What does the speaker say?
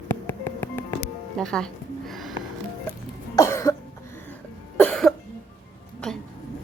นะคะ